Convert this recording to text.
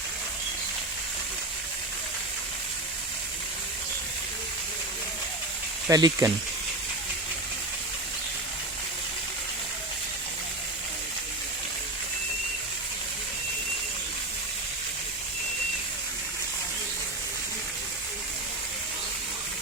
Pelican.